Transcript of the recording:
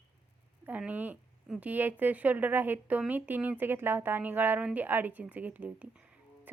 आणि जी याचं शोल्डर आहे तो मी 3 इंच घेतला होता आणि गळा रुंदी 2.5 इंच घेतली होती.